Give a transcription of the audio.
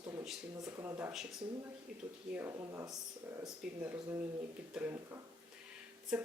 В тому числі на законодавчих змінах, і тут є у нас спільне розуміння і підтримка. Це